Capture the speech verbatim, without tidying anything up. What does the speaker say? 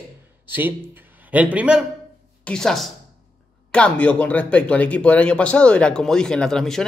¿Sí? El primer, quizás, cambio con respecto al equipo del año pasado era, como dije en la transmisión